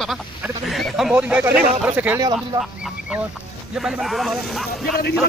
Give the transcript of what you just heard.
हम बहुत इंजॉय कर रहे हैं, बर्फ से खेल रहे हैं अल्हम्दुलिल्लाह। और ये पहले मैंने गोला मारा।